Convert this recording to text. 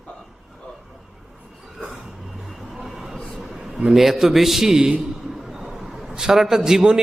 মানে এত বেশি সারাটা জীবনই।